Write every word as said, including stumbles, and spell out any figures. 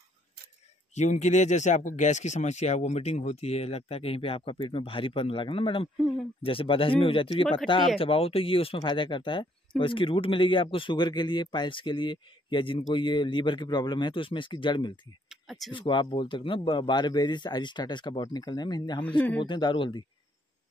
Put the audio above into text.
ये उनके लिए जैसे आपको गैस की समस्या है, वोमिटिंग होती है, लगता है कहीं पे आपका पेट में भारीपन लगा ना मैडम, जैसे बदहजमी हो जाती है, ये पत्ता आप चबाओ तो ये उसमें फायदा करता है। और इसकी रूट मिलेगी आपको शुगर के लिए, पाइल्स के लिए, या जिनको ये लीवर की प्रॉब्लम है तो उसमें इसकी जड़ मिलती है। अच्छा। इसको आप बोलते हो ना बारबेरिस आरिस्टाटस का बॉटनिकल नेम, हम इसको बोलते हैं दारू हल्दी।